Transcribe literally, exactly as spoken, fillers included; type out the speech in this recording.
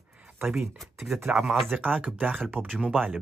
طيبين، تقدر تلعب مع أصدقائك بداخل ببجي موبايل.